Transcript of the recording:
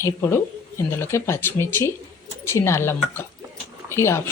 ఇప్పుడు ఇందులోకి పచ్చిమిర్చి, చిన్న అల్లం ముక్క, ఇది.